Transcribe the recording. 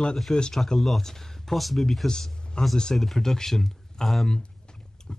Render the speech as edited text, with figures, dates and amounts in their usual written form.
Like the first track a lot, possibly because, as I say, the production.